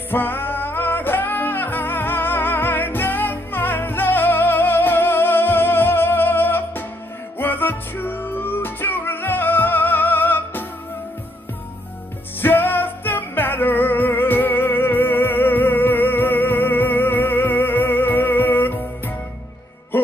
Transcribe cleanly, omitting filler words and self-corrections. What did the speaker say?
Find out my love was a true, true love. Just a matter.